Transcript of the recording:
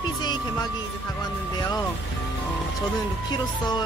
KLPGA 개막이 이제 다가왔는데요. 저는 루키로서